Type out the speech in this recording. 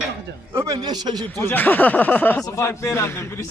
Ömer niye şaşırtıyorsun? Hocam nasıl farklı herhalde. Birisi.